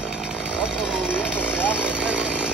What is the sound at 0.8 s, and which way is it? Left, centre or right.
Vehicle, right.